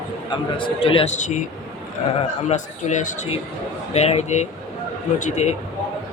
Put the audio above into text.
আমরা আজকে চলে আসছি বেড়াইতে মসজিদে।